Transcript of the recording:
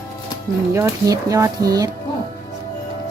ยอดฮิตยอดฮิต